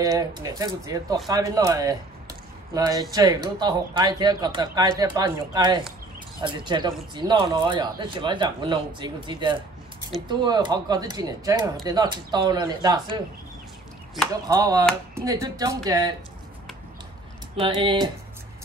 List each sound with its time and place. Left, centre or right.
0.2 s speech: centre
14.5 s speech: centre
17.6 s speech: centre